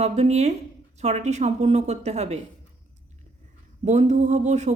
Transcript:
শব্দ নিয়ে ছড়াটি সম্পূর্ণ করতে হবে। বন্ধু হব।